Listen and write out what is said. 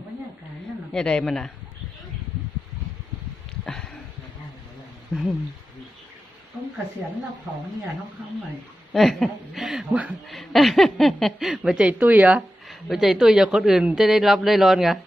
เนี่ยใดมันน่ะ ต้องเกษียณแล้วของเนี่ย ต้องเข้าใหม่ บ่ใจ้ตุ้ยเหรอ บ่ใจ้ตุ้ย อย่างคนอื่นจะได้หลับได้นอนกะ